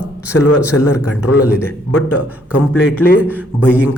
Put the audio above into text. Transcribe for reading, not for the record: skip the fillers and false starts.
Seller ಕಂಟ್ರೋಲಲ್ಲಿದೆ, but completely buying.